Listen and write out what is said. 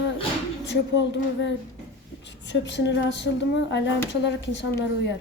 Çöp oldu mu ve çöp sınırı aşıldı mı alarm çalarak insanları uyarır.